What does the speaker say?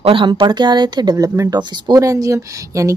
और हम पढ़ के आ रहे थे development of sporangium, यानी।